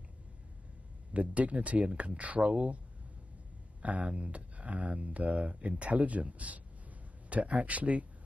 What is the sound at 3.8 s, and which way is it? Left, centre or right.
Speech, right.